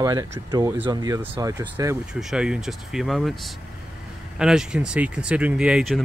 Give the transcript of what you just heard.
Electric door is on the other side just there, which we'll show you in just a few moments. And as you can see, considering the age and the